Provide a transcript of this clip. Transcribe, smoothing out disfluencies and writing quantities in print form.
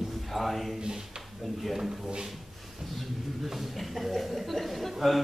Kind and gentle, sweet and tender.